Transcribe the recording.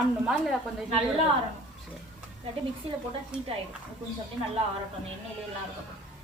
ஆறணுமா இல்லை கொஞ்சம்? நல்லா ஆறணும். இல்லாட்டி மிக்சியில் போட்டால் ஹீட் ஆகிடும். கொஞ்சம் அப்படியே நல்லா ஆறட்டும். அந்த எண்ணெயிலே எல்லாம் இருக்கட்டும்.